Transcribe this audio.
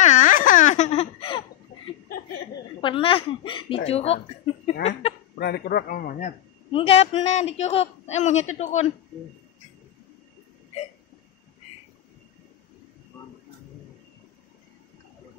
Pernah dicurug. Hah? Pernah dikeruk sama monyet? Enggak pernah dicurug. Monyetnya turun.